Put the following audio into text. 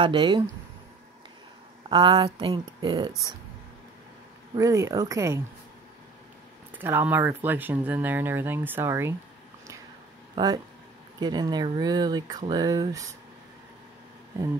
I do. I think it's really okay. It's got all my reflections in there and everything, sorry. But get in there really close and